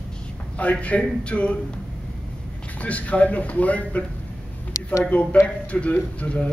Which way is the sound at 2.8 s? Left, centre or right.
Left.